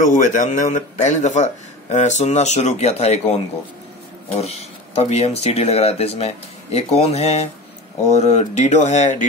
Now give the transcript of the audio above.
हुए थे, हमने उन्हें पहली दफा सुनना शुरू किया था एकोन को, और तब ये हम सीडी लग रहे थे। इसमें एकोन है और डीडो है।